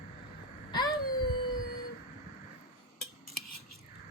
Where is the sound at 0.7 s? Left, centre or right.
Centre.